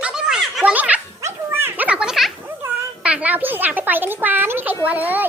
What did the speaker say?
กลัวไหมคะ น้องสองกลัวไหมคะ ป่ะเราพี่อ่างไปปล่อยกันดีกว่า ไม่มีใครกลัวเลย